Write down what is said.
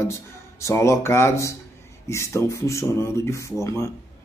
São alocados estão funcionando de forma